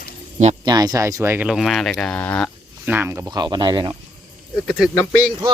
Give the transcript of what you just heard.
ยับย้ายสายสวยกันลงมาแล้วก็น้ำก็บ่เข้าปานใดเลยเนาะ เออกระถึกน้ำปิงพ